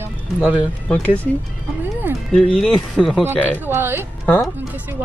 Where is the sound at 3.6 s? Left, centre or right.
Right.